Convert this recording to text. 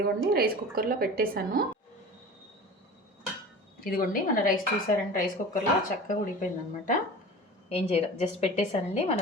ఇదిగోండి రైస్ కుక్కర్లో పెట్టేశాను. ఇదిగోండి మన రైస్ చూసారంటే రైస్ కుక్కర్లో చక్కగా ఉడికిపోయింది అనమాట. ఏం చేయరు, జస్ట్ పెట్టేశానండి. మన